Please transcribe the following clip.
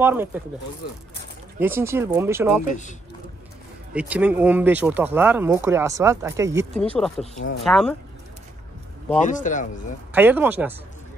Bormi betida? Nechinchi yil bu? 15, 16? 2015 o'rtoqlar, мокрый asfalt, aka, 7000 so'rab turibsiz. Kami? Bormi? Kelishtiramiz. Qayerda mashinasi?